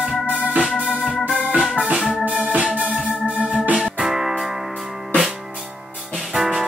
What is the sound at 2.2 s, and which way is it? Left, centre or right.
Organ, right.